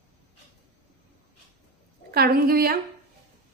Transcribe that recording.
काढून घेऊया.